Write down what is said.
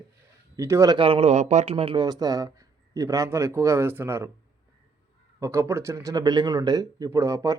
ఇటీవల కాలంలో అపార్ట్మెంట్ల వ్యవస్థ ఈ ప్రాంతంలో ఎక్కువగా వేస్తున్నారు. ఒకప్పుడు చిన్న చిన్న బిల్డింగులు ఉండేవి. ఇప్పుడు.